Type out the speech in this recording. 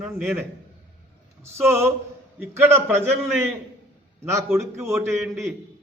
నేనే. సో ఇక్కడ ప్రజల్ని నా కొడుక్కి ఓటేయండి.